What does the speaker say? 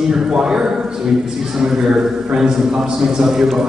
Senior choir, so you can see some of your friends and classmates up here behind.